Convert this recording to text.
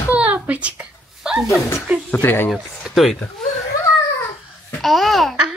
Папочка. Папочка. Смотри, Анют, кто это?